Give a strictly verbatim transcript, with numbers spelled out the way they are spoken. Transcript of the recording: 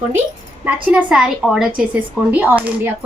నచ్చిన శారీ ఆర్డర్ చేసేసుకోండి. All India.